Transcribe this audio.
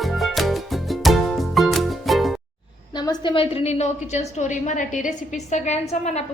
नमस्ते मैत्रिणींनो, kitchen story Marathi recipe सगळ्यांचं मनापासून.